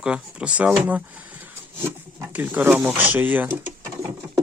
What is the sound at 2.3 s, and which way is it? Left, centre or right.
Speech, right.